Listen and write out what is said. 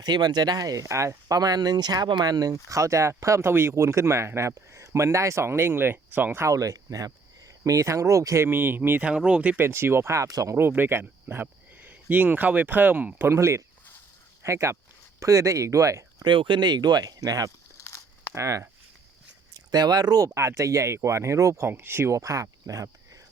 ที่มันจะได้ประมาณหนึ่งช้าประมาณหนึ่งเขาจะเพิ่มทวีคูณขึ้นมานะครับเหมือนได้2เด้งเลย2เท่าเลยนะครับ มีทั้งรูปเคมีมีทั้งรูปที่เป็นชีวภาพ2รูปด้วยกันนะครับ ยิ่งเข้าไปเพิ่มผลผลิต ให้กับพืชได้อีกด้วย เร็วขึ้นได้อีกด้วยนะครับ แต่ว่ารูปอาจจะใหญ่กว่าในรูปของชีวภาพนะครับ